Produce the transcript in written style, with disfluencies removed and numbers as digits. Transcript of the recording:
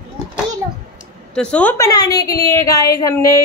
तो सूप बनाने के लिए गाइस हमने